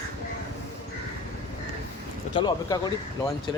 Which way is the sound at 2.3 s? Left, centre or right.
Centre.